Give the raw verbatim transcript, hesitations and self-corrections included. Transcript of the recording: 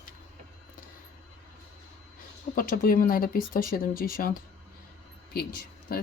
Bo potrzebujemy najlepiej sto siedemdziesiąt pięć. To jest